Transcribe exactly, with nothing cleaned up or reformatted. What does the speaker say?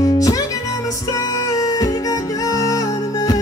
Taking a mistake I gotta make.